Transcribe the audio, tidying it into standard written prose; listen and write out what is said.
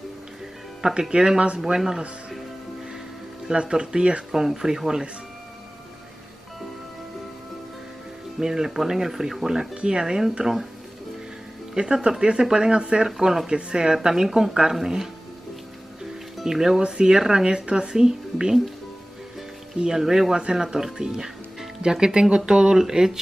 Para que queden más buenas las tortillas con frijoles. Miren, le ponen el frijol aquí adentro. Estas tortillas se pueden hacer con lo que sea, también con carne. Y luego cierran esto así, bien. Y ya luego hacen la tortilla. Ya que tengo todo hecho.